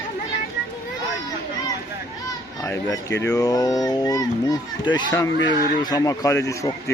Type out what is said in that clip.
Ayberk geliyor. Muhteşem bir vuruş ama kaleci çok.